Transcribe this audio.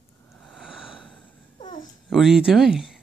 What are you doing?